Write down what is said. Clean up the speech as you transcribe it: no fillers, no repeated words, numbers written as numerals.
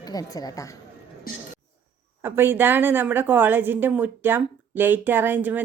കാണിച്ചു തരാട്ടാ. അപ്പോൾ ഇതാണ് നമ്മുടെ കോളേജിന്റെ മുറ്റം. Light arrangement.